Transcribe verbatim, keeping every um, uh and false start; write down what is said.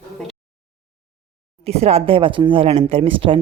तिसरा अध्याय वाचून झाल्यानंतर मिस्टरांनी.